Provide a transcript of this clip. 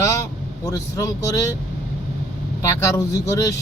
পরিশ্রম করে টাকা রুজি করে।